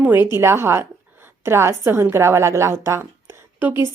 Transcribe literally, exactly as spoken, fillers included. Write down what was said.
तिला हा त्रास सहन करावा लागला होता. तो किस्सा.